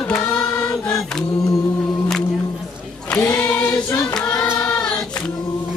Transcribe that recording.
Abangavu ejo hacu.